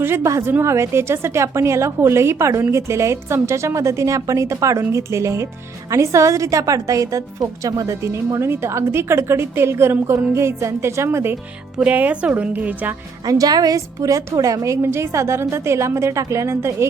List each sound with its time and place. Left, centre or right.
0.0 s a woman's voice: right
11.8 s speech: centre
13.2 s a woman's voice: right